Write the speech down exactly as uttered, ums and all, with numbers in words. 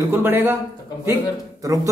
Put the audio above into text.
बिल्कुल बढ़ेगा, तो कम करो ठीक। फिर। तो रुक तो।